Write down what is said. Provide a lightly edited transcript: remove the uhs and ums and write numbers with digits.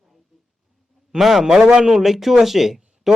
માં મળવાનું લખ્યું હશે તો.